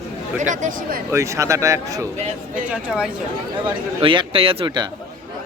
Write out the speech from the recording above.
ওইটা ওই সাদাটা 100, ওই একটাই আছে ওইটা।